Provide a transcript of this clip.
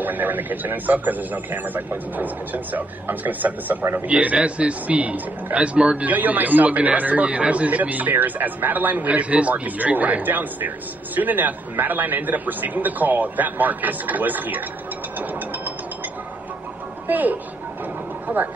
When they're in the kitchen and stuff, because there's no cameras like pointing towards the kitchen. So I'm just gonna set this up right over here. Yeah, that's his speed. That's Marcus' speed. I'm looking at her. Yeah, that's his speed. Upstairs as Madeline waited for Marcus to arrive downstairs. Soon enough, Madeline ended up receiving the call that Marcus was here. Wait, hold on.